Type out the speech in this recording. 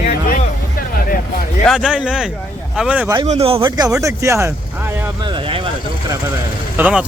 આ જાય લે, આ બધા ભાઈબંધો ભટકા ભટક થયા હે. હા, છોકરા બધા. તો તમારે.